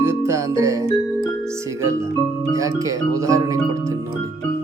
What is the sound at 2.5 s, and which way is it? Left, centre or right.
Music, centre.